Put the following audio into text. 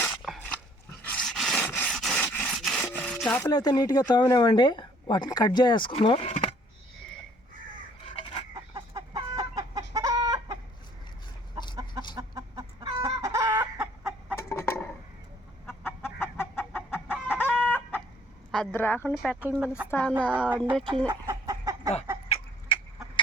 చేపలు అయితే నీట్గా తోమినామండి. వాటిని కట్ చేసుకుందాం. అది రాకుండా పెట్టలు పిలుస్తాను ఉండట్లే.